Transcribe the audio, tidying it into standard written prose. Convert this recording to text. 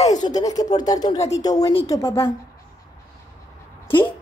Eso, tenés que portarte un ratito buenito, papá. ¿Sí?